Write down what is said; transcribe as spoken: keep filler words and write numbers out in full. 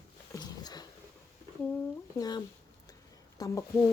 นี่ค่ะ โอ้ยงาม ตำบักหุ่ง